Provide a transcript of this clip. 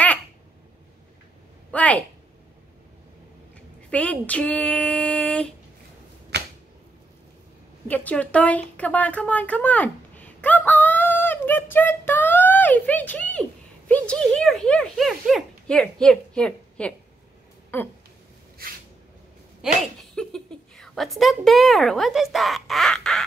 Why? Fidji! Get your toy. Come on, come on, come on. Come on! Get your toy! Fidji! Fidji, here, here, here, here, here, here, here, here. Mm. Hey! What's that there? What is that? Ah, ah.